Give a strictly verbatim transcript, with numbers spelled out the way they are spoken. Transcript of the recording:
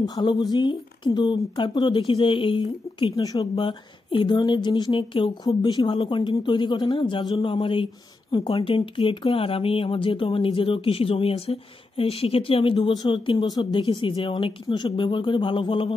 ভালো বুঝি, কিন্তু তারপরেও দেখি যে এই কীটনাশক বা এই ধরনের জিনিস নিয়ে কেউ খুব বেশি ভালো কন্টেন্ট তৈরি করে না, যার জন্য আমার এই কন্টেন্ট ক্রিয়েট করা। আর আমি আমার যেহেতু আমার নিজেরও কৃষি জমি আছে, সেক্ষেত্রে আমি দু বছর তিন বছর দেখেছি যে অনেক কীটনাশক ব্যবহার করে ভালো ফলাফল।